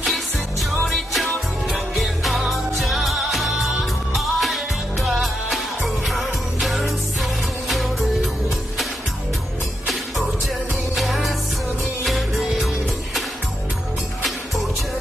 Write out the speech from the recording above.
से चोरी चोरी रंगे।